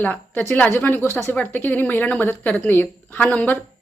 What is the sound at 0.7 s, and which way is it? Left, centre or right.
A woman's voice, left.